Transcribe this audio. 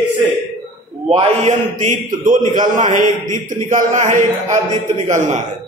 से yn दीप्त दो निकालना है, एक दीप्त निकालना है, एक अदीप्त निकालना है।